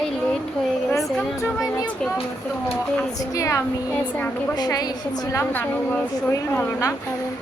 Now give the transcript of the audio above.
Late হয়ে গেছে আমাদের আজকে ঘুমাতে ঘুমাতে। আজকে আমি নানু বাসায় এসেছিলাম, নানু শরীর ভালো না। কারণ।